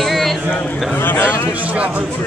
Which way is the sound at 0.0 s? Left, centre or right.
Centre.